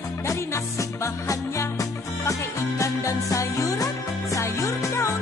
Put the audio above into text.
Dari nasi bahannya, pakai ikan dan sayuran, sayur daun.